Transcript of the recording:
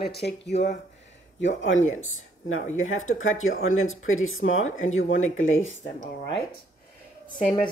To take your onions. Now you have to cut your onions pretty small and you want to glaze them, all right? Same as